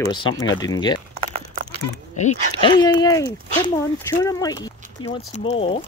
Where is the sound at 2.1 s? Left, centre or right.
Left.